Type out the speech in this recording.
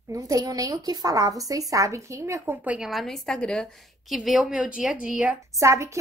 Não tenho nem o que falar, vocês sabem, quem me acompanha lá no Instagram, que vê o meu dia a dia, sabe que